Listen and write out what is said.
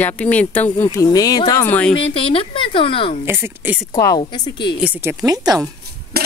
Já pimentão com pimenta, ó, mãe. Pimenta aí não é pimentão, não. Esse qual? Esse aqui. Esse aqui é pimentão.